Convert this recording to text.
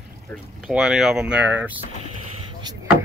There's plenty of them there.